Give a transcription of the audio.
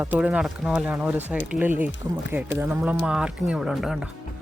അകത്തൂടെ നടക്കുന്ന പോലെയാണ്. ഒരു സൈഡിൽ ലേക്കും ഒക്കെ ആയിട്ട്. നമ്മളെ മാർക്കിങ് ഇവിടെ ഉണ്ട് കണ്ടോ.